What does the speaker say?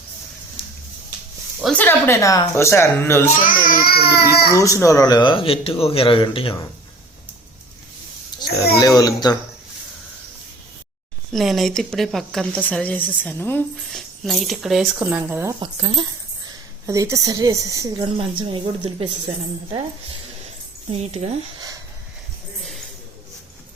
ఒలిసేటప్పుడేనా? ఒకసారి అన్ని ఒలిసాను నేను. ఈ కోసిన వాళ్ళు గట్టిగా ఒక 20 ఉంటాయి. సర్లే, ఒలుద్దాం. నేనైతే ఇప్పుడే పక్క అంతా సరి చేసేసాను. నైట్ ఇక్కడ వేసుకున్నాం కదా పక్క, అదైతే సరి చేసేసి రెండు మంచం అవి కూడా దులిపేసేసాను అనమాట నీట్గా.